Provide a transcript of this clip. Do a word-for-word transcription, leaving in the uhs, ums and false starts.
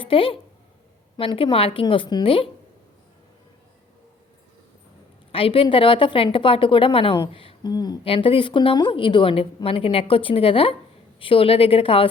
మనకి మార్కింగ్ వస్తుంది. అయిపోయిన తర్వాత ఫ్రంట్ పార్ట్ కూడా మనం ఎంత తీసుకున్నాము, ఇదిగోండి మనకి నెక్ వచ్చింది కదా, షోల్డర్ దగ్గర కావాల్సిన.